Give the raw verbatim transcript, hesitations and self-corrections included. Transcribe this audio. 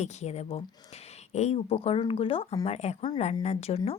দেখিয়ে দেব। এই উপকরণগুলো আমার এখন রান্নার জন্য।